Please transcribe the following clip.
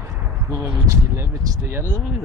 Вибачте, лебечте, я не.